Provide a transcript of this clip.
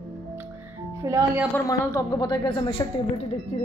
फिलहाल यहाँ पर मनाल तो आपको पता है कैसे हमेशा टेबलेट ही देखती।